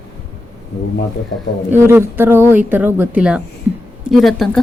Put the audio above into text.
ಇವ್ರು ಮಾತ್ರ ಪಾಪ. ಇವ್ರು ಇರ್ತಾರೋ ಹೋಯ್ತಾರೋ ಗೊತ್ತಿಲ್ಲ. ಇರೋ ತನಕ.